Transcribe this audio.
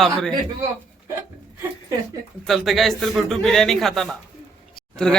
बापरे. चलतं काय तर भेटू बिर्याणी खाताना. तर.